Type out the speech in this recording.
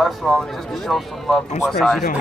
Just to show some love to West High School.